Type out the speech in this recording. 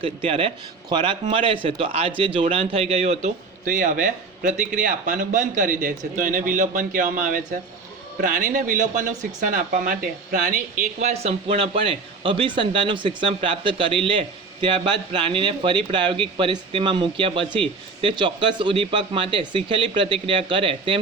ત્યારે ખોરાક મળે છે. તો આ જે જોડાણ થઈ ગયું હતું, તો એ હવે પ્રતિક્રિયા આપવાનું બંધ કરી દે છે, તો એને વિલોપન કહેવામાં આવે છે. પ્રાણીને વિલોપનનું શિક્ષણ આપવા માટે પ્રાણી એકવાર સંપૂર્ણપણે અભિસંધાનનું શિક્ષણ પ્રાપ્ત કરી લે ત્યારબાદ પ્રાણીને ફરી પ્રાયોગિક પરિસ્થિતિમાં મૂક્યા પછી તે ચોક્કસ ઉદ્દીપક માટે શીખેલી પ્રતિક્રિયા કરે તેમ.